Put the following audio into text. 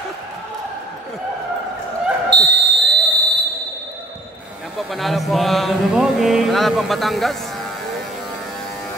Yan po, panalo po ang Batangas.